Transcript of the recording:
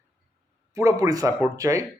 পুরোপুরি সাপোর্ট চাই।